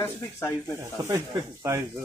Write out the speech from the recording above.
Specific size में। Specific size.